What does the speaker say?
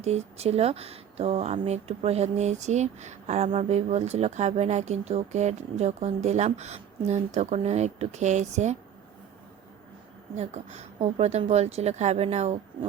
দিচ্ছিল, তো আমি একটু প্রসাদ নিয়েছি। আর আমার বেবি বলছিল খাবে না, কিন্তু ওকে যখন দিলাম তখন একটু খেয়েছে। দেখো, ও প্রথম বলছিল খাবে না, ও।